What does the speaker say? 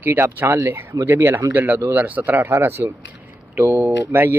आप छान लें। मुझे भी अल्हम्दुलिल्लाह 2017-18 से हूँ, तो मैं ये।